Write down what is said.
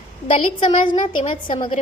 દલિત સમાજના તેમજ સમગ્ર